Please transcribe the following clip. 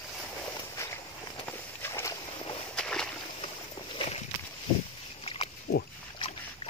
โอ้